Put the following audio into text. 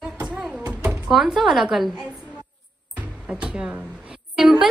अच्छा है वो। कौन सा वाला कल? अच्छा सिंपल।